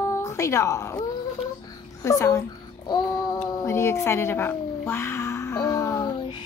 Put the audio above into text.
Claydol. Who's that one? What are you excited about? Wow.